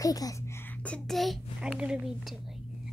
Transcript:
Okay guys, today I'm gonna be doing